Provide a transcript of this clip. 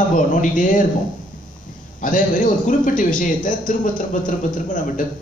நம்ம நோண்டிகிட்டே இருப்போம். அதே மாதிரி ஒரு குறிப்பிட்ட விஷயத்தை திரும்ப திரும்ப திரும்ப திரும்ப நம்ம.